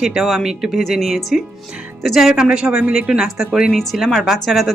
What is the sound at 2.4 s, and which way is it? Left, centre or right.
Speech, centre.